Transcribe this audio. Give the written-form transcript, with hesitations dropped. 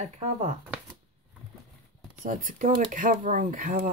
A cover. So it's got a cover on cover.